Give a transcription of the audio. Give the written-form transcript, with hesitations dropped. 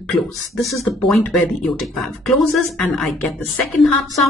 Close. This is the point where the aortic valve closes and I get the second heart sound.